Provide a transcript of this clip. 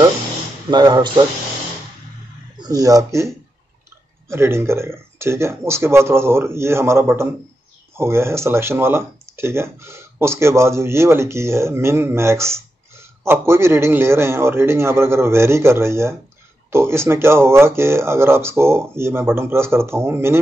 Megahertz तक ये आपकी रीडिंग करेगा, ठीक है। उसके बाद थोड़ा सा और ये हमारा बटन हो गया है सिलेक्शन वाला, ठीक है। उसके बाद जो ये वाली की है मिन मैक्स, आप कोई भी रीडिंग ले रहे हैं और रीडिंग यहाँ पर अगर वेरी कर रही है तो इसमें क्या होगा कि अगर आप इसको, ये मैं बटन प्रेस करता हूँ, मिनिमम।